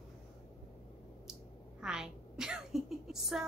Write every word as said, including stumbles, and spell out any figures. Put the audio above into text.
Hi. So